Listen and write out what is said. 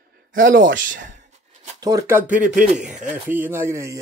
Här Lars. Torkad piri-piri. Det är fina grejer.